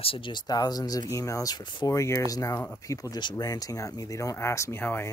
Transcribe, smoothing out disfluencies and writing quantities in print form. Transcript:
Messages, thousands of emails for 4 years now of people just ranting at me. They don't ask me how I